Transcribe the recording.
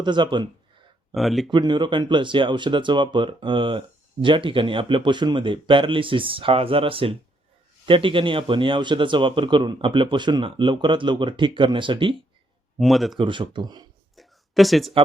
आपण liquid Neurokind plus या औषधाचा वापर ज्या ठिकाणी आपल्या पशूंमध्ये पॅरालिसिस हा आजार असेल त्या ठिकाणी आपण या औषधाचा वापर करून आपल्या पशूंना लवकरात लवकर ठीक करण्यासाठी मदत करू शकतो. तसेच.